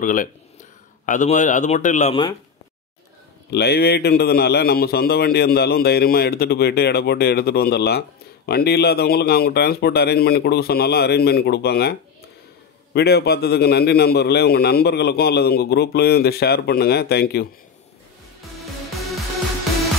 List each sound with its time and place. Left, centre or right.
0.0 s a man's voice: left
3.4 s a man's voice: left
18.9 s music: centre